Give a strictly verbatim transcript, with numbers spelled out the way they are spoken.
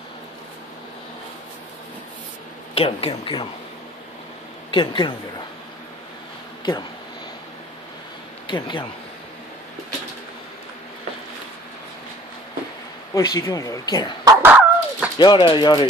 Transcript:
Get him, get him, get him. Get him, get him, Yoda. Get him. Get him, get him. What's she doing, Yoda? Get her. Yoda, Yoda.